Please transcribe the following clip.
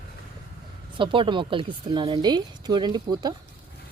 సపోటా మొక్కలకి ఇస్తున్నానండి. చూడండి పూత.